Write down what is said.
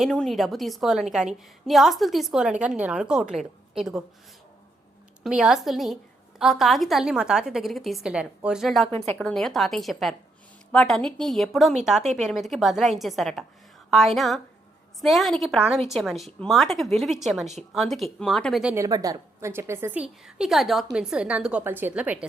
నేను నీ డబ్బు తీసుకోవాలని కానీ నీ ఆస్తులు తీసుకోవాలని కానీ నేను అనుకోవట్లేదు. ఇదిగో మీ ఆస్తుల్ని, ఆ కాగితాల్ని మా తాతయ్య దగ్గరికి తీసుకెళ్లాను. ఒరిజినల్ డాక్యుమెంట్స్ ఎక్కడున్నాయో తాతయ్య చెప్పారు. వాటన్నిటినీ ఎప్పుడో మీ తాతయ్య పేరు మీదకి బదలాయించేశారట. ఆయన స్నేహానికి ప్రాణం ఇచ్చే మనిషి, మాటకి విలువిచ్చే మనిషి, అందుకే మాట మీదే నిలబడ్డారు అని చెప్పేసేసి ఇక ఆ డాక్యుమెంట్స్ నందగోపాల్ చేతిలో పెట్టేశారు.